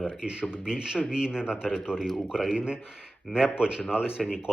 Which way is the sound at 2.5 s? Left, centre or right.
Right.